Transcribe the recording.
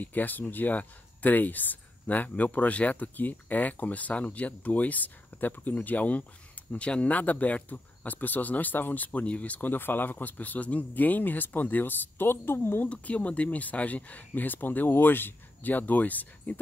Podcast no dia 3, né? Meu projeto aqui é começar no dia 2, até porque no dia 1 não tinha nada aberto, as pessoas não estavam disponíveis. Quando eu falava com as pessoas, ninguém me respondeu. Todo mundo que eu mandei mensagem me respondeu hoje, dia 2. Então,